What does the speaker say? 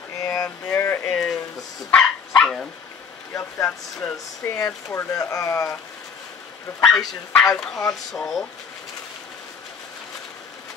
And there is the stand. Yep, that's the stand for the PlayStation 5 console.